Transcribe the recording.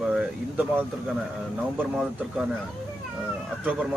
இந்த மாதத்திற்கான நவம்பர் மாதத்திற்கான அக்டோபர்.